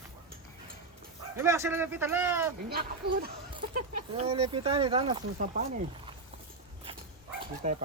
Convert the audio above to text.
Ini sila lepitan lang. Lepitan eh, sana susapan eh. Kita.